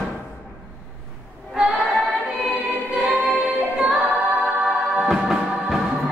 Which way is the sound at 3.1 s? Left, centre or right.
Centre.